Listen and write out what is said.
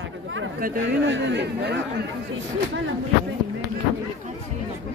Κατερίνα δεν είναι.